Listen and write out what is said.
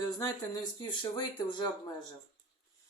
Знаєте, не вспівши вийти, вже обмежив.